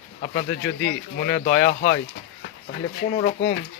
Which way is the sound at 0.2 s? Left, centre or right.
Left.